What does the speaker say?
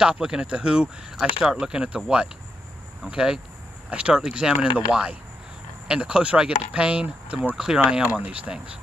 Stop looking at the who, I start looking at the what, okay? I start examining the why. And the closer I get to pain, the more clear I am on these things.